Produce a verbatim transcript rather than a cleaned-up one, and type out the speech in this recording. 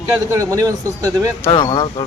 ಮುಖ್ಯಾಧಿಕಾರಿ ಮನವಿಯನ್ನು ಸಲ್ಲಿಸ್ತಾ ಇದ್ದೀವಿ.